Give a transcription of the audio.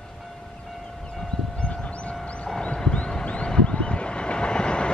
(no speech)